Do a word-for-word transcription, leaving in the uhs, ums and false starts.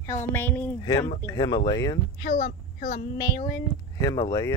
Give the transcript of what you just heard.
Himalayan Him jumping. Himalayan? Hil- Himalayan. Himalayan.